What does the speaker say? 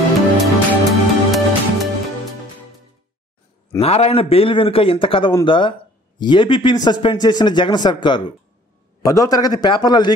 Narayana bail వెనుక ఇంత కథ ఉందా? ఏబీపీని సస్పెండ్ చేసిన జగన్ సర్కారు. 10వ తరగతి పేపర్ల లీక్.